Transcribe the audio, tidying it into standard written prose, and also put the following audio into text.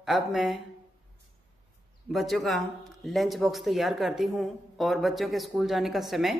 अब मैं बच्चों का लंच बॉक्स तैयार करती हूँ और बच्चों के स्कूल जाने का समय।